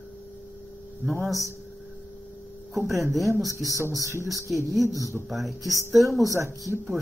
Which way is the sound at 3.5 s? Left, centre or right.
Right.